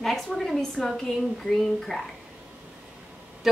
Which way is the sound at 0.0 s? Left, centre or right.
Centre.